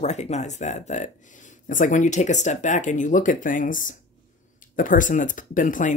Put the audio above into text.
Recognize that it's like when you take a step back and you look at things, the person that's been playing